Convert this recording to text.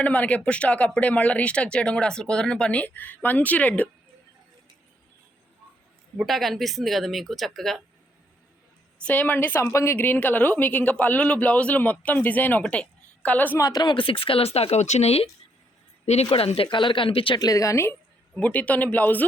మనకి ఎప్పుడు స్టాక్ అప్పుడే మళ్ళీ రీస్టాక్ చేయడం కూడా అసలు కుదరని పని. మంచి రెడ్ బుటా కనిపిస్తుంది కదా మీకు చక్కగా. సేమ్ అండి, సంపంగి గ్రీన్ కలరు. మీకు ఇంకా పళ్ళులు బ్లౌజులు మొత్తం డిజైన్ ఒకటే. కలర్స్ మాత్రం ఒక 6 కలర్స్ దాకా వచ్చినాయి. దీనికి కూడా అంతే, కలర్ కనిపించట్లేదు కానీ బుట్టితోని బ్లౌజు.